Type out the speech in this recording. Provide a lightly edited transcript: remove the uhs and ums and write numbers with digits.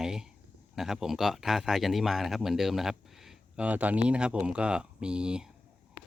นะครับ ผมก็ท่าทรายจันทิมานะครับ เหมือนเดิมนะครับ ก็ตอนนี้นะครับผมก็มี